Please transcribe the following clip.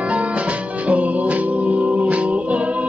Oh.